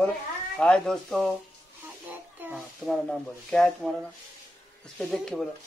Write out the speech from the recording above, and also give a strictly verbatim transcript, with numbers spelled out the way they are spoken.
बोलो हाय दोस्तों। हाँ, तुम्हारा नाम बोलो, क्या है तुम्हारा नाम? उस पर देख के बोलो।